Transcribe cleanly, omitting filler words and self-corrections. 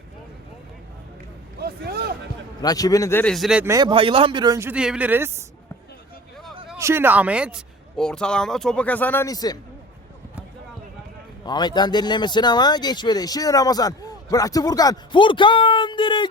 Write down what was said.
Rakibini de rezil etmeye bayılan bir oyuncu diyebiliriz. Şimdi Ahmet orta alanda topu kazanan isim. Ahmet'ten derinlemesine ama geçmedi. Şimdi Ramazan bıraktı Furkan. Furkan direkt.